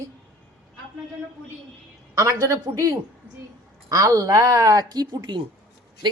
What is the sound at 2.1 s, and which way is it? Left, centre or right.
Speech, right.